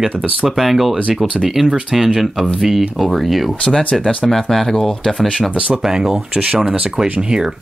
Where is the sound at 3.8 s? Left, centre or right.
Left.